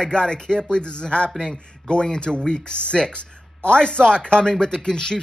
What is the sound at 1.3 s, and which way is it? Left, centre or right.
Speech, centre.